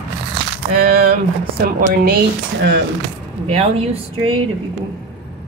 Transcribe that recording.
Some ornate balustrade, if you can.